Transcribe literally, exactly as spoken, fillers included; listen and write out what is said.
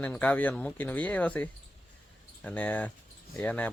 કાવ્યને મૂકીને વી આવ્યા છે અને એને.